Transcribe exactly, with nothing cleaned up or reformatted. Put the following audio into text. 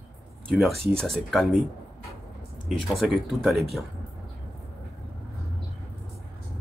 Dieu merci, ça s'est calmé. Et je pensais que tout allait bien.